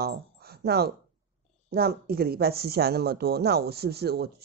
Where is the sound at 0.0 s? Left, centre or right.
Right.